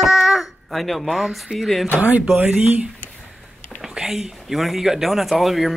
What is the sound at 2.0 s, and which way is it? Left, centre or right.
Speech, right.